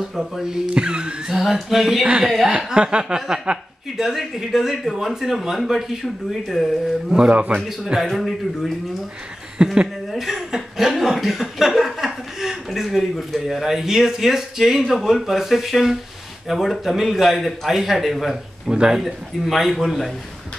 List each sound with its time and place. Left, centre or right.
0.4 s speech: centre
1.3 s speech: centre
7.2 s speech: right
7.6 s speech: centre
9.8 s speech: centre
18.7 s speech: centre
18.9 s speech: centre